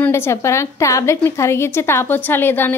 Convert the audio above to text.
ఉంటే చెప్పరా, టాబ్లెట్ని కరిగించి తాపొచ్చా లేదా అని.